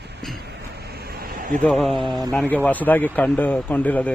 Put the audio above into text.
ಇದು ನನಗೆ ಹೊಸದಾಗಿ ಕಂಡುಕೊಂಡಿರೋದು.